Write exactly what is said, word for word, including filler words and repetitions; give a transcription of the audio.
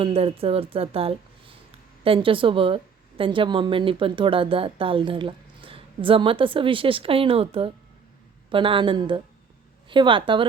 वरचा ताल त्यांच्यासोबत त्यांच्या मम्म्यांनी पण थोडा दा ताल धरला. जमत असं विशेष काही नव्हतं, पण आनंद. हे वातावरण.